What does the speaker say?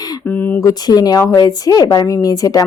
গুছিয়ে নেওয়া হয়েছে। এবার আমি মেঝেটা